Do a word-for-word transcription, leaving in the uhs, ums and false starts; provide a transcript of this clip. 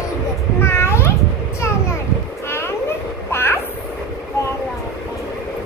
My channel and press bell icon.